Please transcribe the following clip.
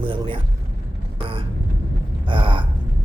มืองเนี่ย